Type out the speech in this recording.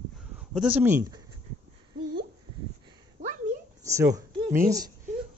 What does it mean? Mean? What mean? So means?